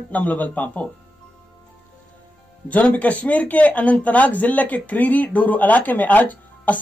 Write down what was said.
नमलबल पांपोर। जनूबी कश्मीर के अनंतनाग जिले के क्रीरी डोरू इलाके में आज।